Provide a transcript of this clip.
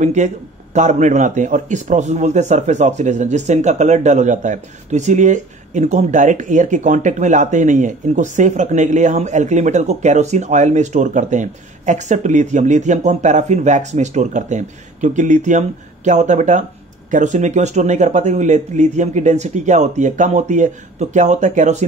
इनके कार्बोनेट बनाते हैं और इस प्रोसेस को बोलते हैं सरफेस ऑक्सीडेशन, जिससे इनका कलर डल हो जाता है। तो इसीलिए इनको हम डायरेक्ट एयर के कांटेक्ट में लाते ही नहीं है। इनको सेफ रखने के लिए हम एल्कली मेटल को केरोसिन ऑयल में स्टोर करते हैं, accept lithium. Lithium को हम पैराफिन वैक्स में स्टोर करते हैं, क्योंकि लिथियम क्या होता है बेटा, केरोसिन में क्यों स्टोर नहीं कर पाते, क्योंकि लिथियम की डेंसिटी क्या होती है, कम होती है। तो क्या होता है, केरोसिन।